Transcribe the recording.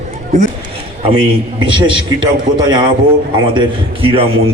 আমি বিশেষ কৃতজ্ঞতা জানাবো আমাদের ক্রীড়া মন্ত্রী।